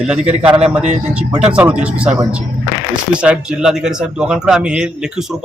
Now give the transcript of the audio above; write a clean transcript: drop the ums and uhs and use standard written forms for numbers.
जिल्हाधिकारी कार्यालयामध्ये त्यांची बैठक चालू होती SP साहेबांची. SP साहेब, जिल्हाधिकारी साहेब दोघांकडे आम्ही हे लेखी स्वरूपात.